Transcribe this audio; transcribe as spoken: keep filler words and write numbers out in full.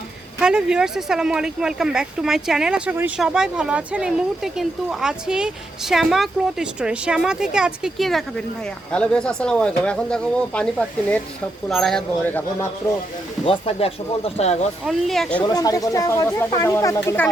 Hello viewers, আসসালামু আলাইকুম, welcome back to my channel. আশা করি সবাই ভালো আছেন। এই মুহূর্তে কিন্তু আছি শ্যামা ক্লথ স্টোরে। শ্যামা থেকে আজকে কি দেখাবেন ভাইয়া? হ্যালো বেশ, আসসালামু আলাইকুম। এখন দেখাবো পানি পাত্তি নেট, সব ফুল আড়াই হাত বহরের কাপড়, মাত্র গজ থাকবে একশো পঞ্চাশ টাকা গজ। অনলি একশো পঞ্চাশ এগুলো শাড়ি করলে ছয় গজ টাকা গজে পানি লাগবে, জামা রান্না পাত্তি। করলে।